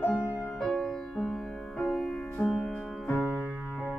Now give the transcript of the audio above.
(no speech)